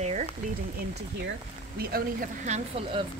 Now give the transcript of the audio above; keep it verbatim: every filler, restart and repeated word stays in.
There, leading into here. We only have a handful of